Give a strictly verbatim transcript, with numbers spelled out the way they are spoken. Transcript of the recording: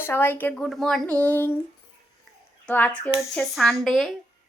সবাইকে good morning. তো আজকে হচ্ছে সানডে।